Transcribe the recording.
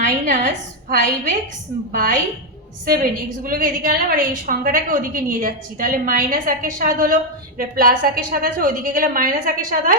-5x by 7। এক্সগুলোকে এদিকে আনলাম আর এই সংখ্যাটাকে ওদিকে নিয়ে যাচ্ছি, তাহলে মাইনাস একের 7 হলো, এটা প্লাস একের 7 আছে, ওদিকে গেলে মাইনাস একের 7 হয়।